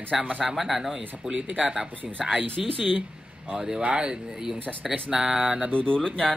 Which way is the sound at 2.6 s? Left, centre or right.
Centre.